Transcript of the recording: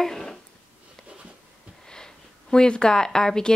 We've got our beginning.